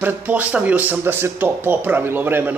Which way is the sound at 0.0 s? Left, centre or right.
Right.